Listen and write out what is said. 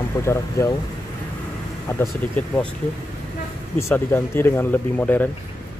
Lampu jarak jauh ada sedikit bosku, bisa diganti dengan lebih modern.